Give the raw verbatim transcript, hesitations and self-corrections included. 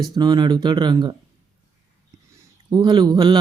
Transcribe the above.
చేస్తున్నావు అని అడుగుతాడు రంగా. ఊహలు ఊహల్లా.